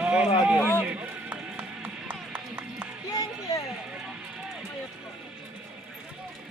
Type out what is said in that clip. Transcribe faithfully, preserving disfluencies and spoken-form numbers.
Pięknie!